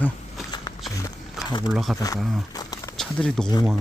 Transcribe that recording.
지금 올라가다가 차들이 너무 많아.